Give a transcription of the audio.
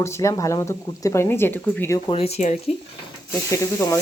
করছিলাম, ভালো মতো করতে পারিনি, যেটুকু ভিডিও করেছি আর কি, তো সেটুকু তোমাদের।